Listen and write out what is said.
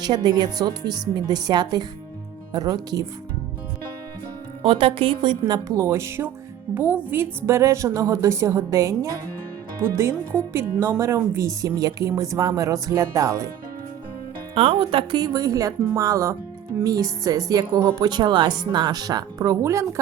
1980-х років. Отакий вид на площу був від збереженого до сьогодення будинку під номером 8, який ми з вами розглядали. А отакий вигляд мало місце, з якого почалась наша прогулянка.